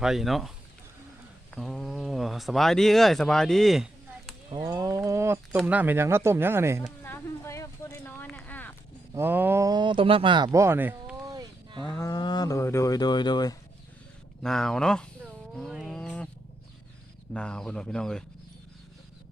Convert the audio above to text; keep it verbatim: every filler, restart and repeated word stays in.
ไผเนาะ โอ้สบายดีเอ้ยสบายดี โอ้ต้มน้ำเห็นหยังเนาะต้มหยังอันนี้ ต้มน้ำไว้ให้ผู้น้อยๆนะอาบ อ๋อต้มน้ำอาบบ่นี่ โอ้ย อ่าโดยโดยโดยโดย หนาวเนาะ โด อื ย ม หนาวเพิ่นว่าพี่น้องเอ้ย